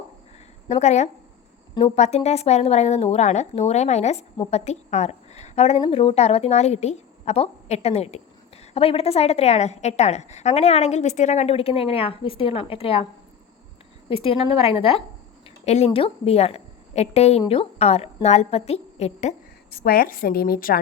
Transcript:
നമുക്കറിയാം 10-ന്റെ സ്ക്വയർ എന്ന് പറയുന്നത് 100 ആണ്. 100 മൈനസ് 36, അവിടെ നിന്നും റൂട്ട് 64 കിട്ടി. അപ്പോൾ 8 കിട്ടി. അപ്പോൾ ഇവിടുത്തെ സൈഡ് എത്രയാണ്? 8 ആണ്. അങ്ങനെയാണെങ്കിൽ വിസ്തീർണം കണ്ടുപിടിക്കുന്നത് എങ്ങനെയാണ്? വിസ്തീർണം എത്രയാണ്? വിസ്തീർണം എന്ന് പറയുന്നത് L into B ആണ്. 8 into 6 48 square centimetre ആണ്.